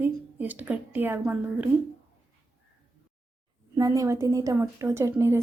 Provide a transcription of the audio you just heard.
ಎಷ್ಟು ಗಟ್ಟಿಯಾಗಿ ಬಂದದ್ರಿ. ನಾನು ಇವತ್ತಿನ ಈ ಟೊಮೊಟೊ ಚಟ್ನಿ.